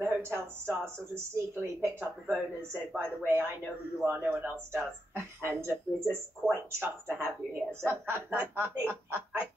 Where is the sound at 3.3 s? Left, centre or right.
Right.